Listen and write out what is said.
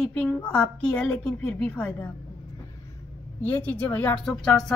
Shipping आपकी है, लेकिन फिर भी फ़ायदा है आपको। ये चीज़ें भाई 850।